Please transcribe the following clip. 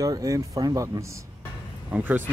And phone buttons. I'm Chris.